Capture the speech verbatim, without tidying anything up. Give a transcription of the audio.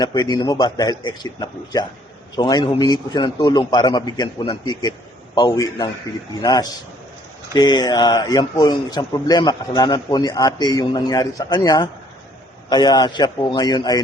Na pwedeng lumabas dahil exit na po siya. So ngayon humingi po siya ng tulong para mabigyan po ng ticket pauwi ng Pilipinas. Kasi ah, yan po yung isang problema, kasalanan po ni ate yung nangyari sa kanya. Kaya siya po ngayon ay